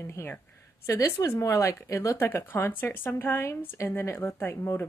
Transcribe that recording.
In here. So this was more like, it looked like a concert sometimes, and then it looked like motive.